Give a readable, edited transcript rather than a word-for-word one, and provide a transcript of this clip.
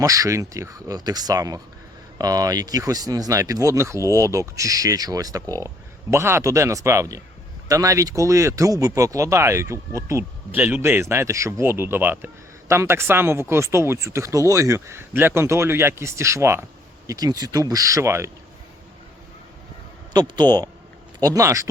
Машин тих самих, якихось, не знаю, підводних лодок чи ще чогось такого. Багато де насправді. Та навіть коли труби прокладають отут для людей, знаєте, щоб воду давати, там так само використовують цю технологію для контролю якості шва, яким ці труби зшивають. Тобто одна штука.